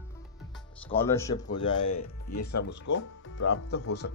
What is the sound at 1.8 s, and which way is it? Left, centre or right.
Speech, left.